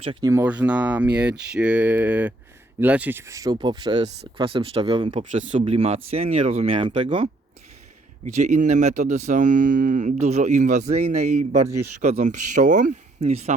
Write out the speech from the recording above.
Nie można leczyć pszczół poprzez kwasem szczawiowym, poprzez sublimację. Nie rozumiałem tego. Gdzie inne metody są dużo inwazyjne i bardziej szkodzą pszczołom niż